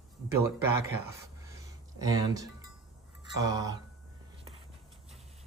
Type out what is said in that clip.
Billet back half. And